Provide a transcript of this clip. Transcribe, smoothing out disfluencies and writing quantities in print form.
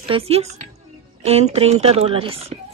Especies en $30.